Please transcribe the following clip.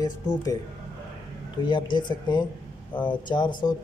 2 पे। तो ये आप देख सकते हैं 400।